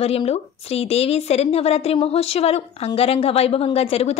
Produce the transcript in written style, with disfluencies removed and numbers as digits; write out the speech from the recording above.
ఆధ్వర్యంలో శ్రీదేవి శరన్నవరాత్రి మహోత్సవాలు అంగరంగ వైభవంగా జరుగుతాయి.